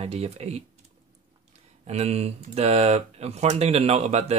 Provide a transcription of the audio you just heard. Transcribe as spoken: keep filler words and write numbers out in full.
I D of eight. And then the important thing to note about the